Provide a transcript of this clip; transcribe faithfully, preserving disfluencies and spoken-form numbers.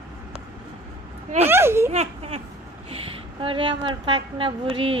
ওরে আমার পাকনা বুড়ি।